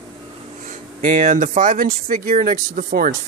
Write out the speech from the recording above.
And the 5-inch figure next to the 4-inch